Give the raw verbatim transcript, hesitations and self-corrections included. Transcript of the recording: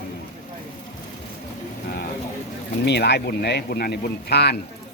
อ่ามันมีหลายบุญเลยบุญอันนี้บุญทาน.